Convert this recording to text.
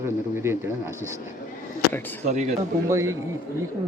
ನೆರವು ಇದೆ ಅಂತೇಳಿ ನಾನು ಆಶಿಸ್ತೇನೆ. ಸರ್, ಈಗ ತುಂಬ ಈಗ.